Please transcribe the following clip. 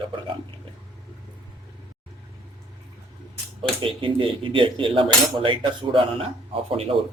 அப்புறம் காமிக்கிறேன். ஓகே, கிண்டி கிண்டி ஆச்சு. எல்லாம் பார்த்தீங்கன்னா இப்போ லைட்டாக சூடானோன்னா ஆஃப் பண்ணிடலாம். ஒரு.